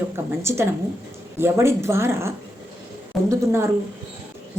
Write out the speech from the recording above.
యొక్క మంచితనము ఎవడి ద్వారా పొందుతున్నారు?